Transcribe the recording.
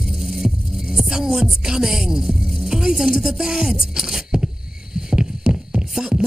Someone's coming! Hide under the bed! That